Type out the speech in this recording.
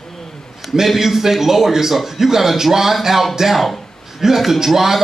Maybe you think lower yourself. You got to drive out doubt. You have to drive